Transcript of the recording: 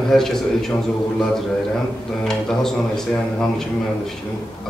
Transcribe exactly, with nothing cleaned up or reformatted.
Hər kəsə ilk öncə uğurlar diləyirəm. Daha sonra isə yəni hamı kimi mənim də fikrim.